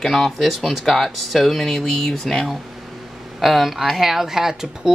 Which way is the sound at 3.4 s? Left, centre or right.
Centre.